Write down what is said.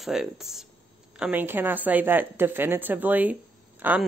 Foods. I mean, can I say that definitively? I'm